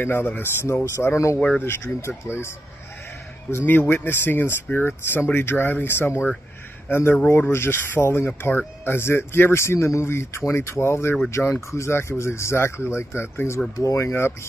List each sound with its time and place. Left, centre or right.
0.0 s speech: left
3.6 s speech: left
13.7 s speech: left